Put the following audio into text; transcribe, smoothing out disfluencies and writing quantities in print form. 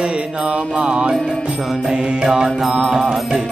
মান শুনি অনাদি।